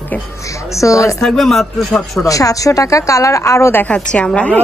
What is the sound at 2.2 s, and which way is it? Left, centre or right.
A woman's voice, left.